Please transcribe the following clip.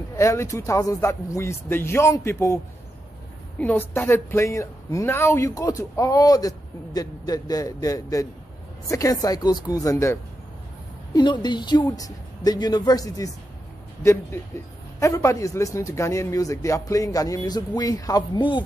Early 2000s that we, the young people, you know, started playing. Now you go to all the second cycle schools and the, you know, the youth, the universities, everybody is listening to Ghanaian music. They are playing Ghanaian music. We have moved.